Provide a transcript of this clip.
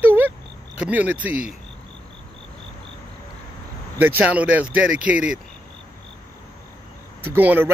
Community. The channel that's dedicated to going around.